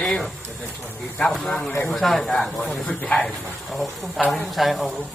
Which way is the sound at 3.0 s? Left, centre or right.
Left.